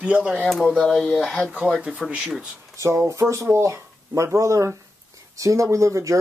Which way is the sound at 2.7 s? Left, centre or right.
Right.